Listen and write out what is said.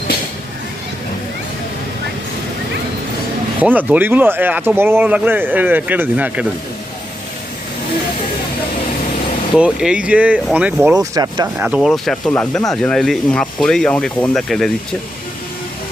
খোকনদা, দড়িগুলো এত বড় বড় লাগলে কেটে দিন। হ্যাঁ, কেটে দিন। তো এই যে অনেক বড় স্ট্র্যাপটা, এত বড় স্ট্র্যাপ তো লাগবে না, জেনারেলি মাপ করেই আমাকে খোকনদা কেটে দিচ্ছে।